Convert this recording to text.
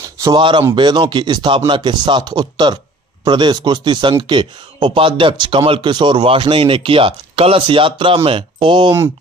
शुभारंभ वेदों की स्थापना के साथ उत्तर प्रदेश कुश्ती संघ के उपाध्यक्ष कमल किशोर वार्ष्णेय ने किया। कलश यात्रा में ओम।